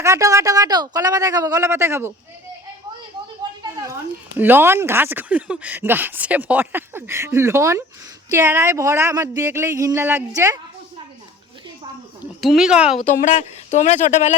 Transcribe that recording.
কাটো কাটো কাটো, কলা পাতায় খাবো, কলা পাতায় খাবো। লন ঘাসগুলো ঘাসে ভরা, লন টেরায় ভরা, আমার দেখলেই ঘৃণা লাগছে। তুমি তোমরা ছোটবেলা।